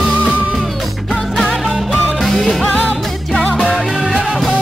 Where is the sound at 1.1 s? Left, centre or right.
Centre.